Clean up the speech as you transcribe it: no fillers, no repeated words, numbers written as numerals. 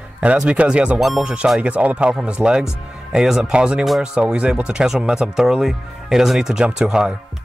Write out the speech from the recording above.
And that's because he has a one motion shot. He gets all the power from his legs and he doesn't pause anywhere, so he's able to transfer momentum thoroughly and he doesn't need to jump too high.